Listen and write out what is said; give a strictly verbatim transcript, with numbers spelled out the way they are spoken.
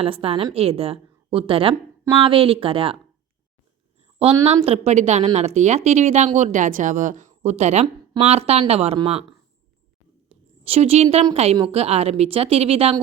തലസ്ഥാനം ഏത്? ഉത്തരം മാവേലിക്കര. ഒന്നാം തൃപ്പടിദാനം നടത്തിയ തിരുവിതാംകൂർ രാജാവ്? ഉത്തരം മാർത്താണ്ഡവർമ്മ. ശുചീന്ദ്രം കൈമുക്ക് ആരംഭിച്ച തിരുവിതാംകൂർ.